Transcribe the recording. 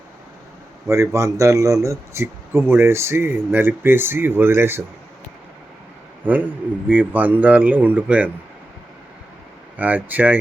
మరి బంధాల్లోనూ చిక్కుముడేసి నలిపేసి వదిలేసావు. ఈ బంధాల్లో ఉండిపోయాను. అచ్చా.